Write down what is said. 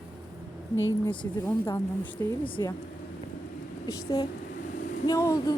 Neyin nesidir onu da anlamış değiliz ya. İşte ne olduğunu.